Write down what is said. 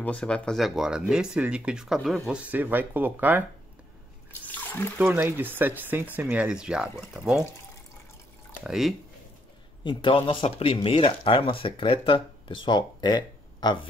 Você vai fazer agora? Nesse liquidificador você vai colocar em torno aí de 700 ml de água, tá bom? Aí. Então a nossa primeira arma secreta, pessoal, é a